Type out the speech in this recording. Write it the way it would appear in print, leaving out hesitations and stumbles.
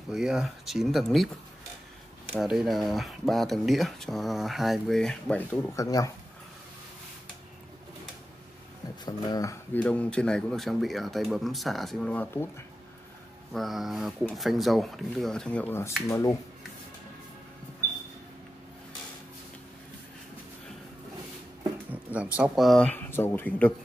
Với 9 tầng líp. Và đây là 3 tầng đĩa cho 27 tốc độ khác nhau. Phần ghi đông trên này cũng được trang bị tay bấm xả Shimano Altus và cụm phanh dầu đến từ thương hiệu Shimano. Giảm sóc dầu thủy lực.